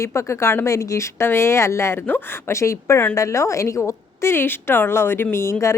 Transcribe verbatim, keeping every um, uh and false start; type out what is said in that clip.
ഷേപ്പൊക്കെ കാണുമ്പോൾ എനിക്ക് ഇഷ്ടമേ അല്ലായിരുന്നു. പക്ഷേ ഇപ്പോഴുണ്ടല്ലോ എനിക്ക് ഒത്തിരി ഇഷ്ടമുള്ള ഒരു മീൻ കറി.